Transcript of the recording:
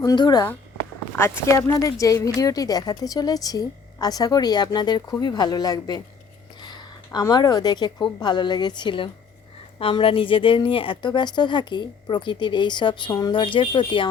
বন্ধুরা, আজকে আপনাদের যেই ভিডিওটি দেখাতে চলেছি, আশা করি আপনাদের খুবই ভালো লাগবে। আমারও দেখে খুব ভালো লেগেছিল। আমরা নিজেদের নিয়ে এত ব্যস্ত থাকি, প্রকৃতির এই সব সৌন্দর্যের প্রতি।